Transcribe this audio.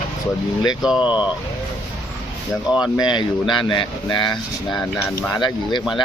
ส่วนหญิงเล็กก็ ยังอ้อนแม่อยู่นั่นแหละนะนานนานมาแล้วหญิงเล็กมาแล้ว